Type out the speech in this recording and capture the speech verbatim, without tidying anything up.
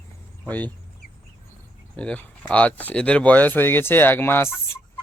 ওই এই দেখো, আজ এদের বয়স হয়ে গেছে এক মাস।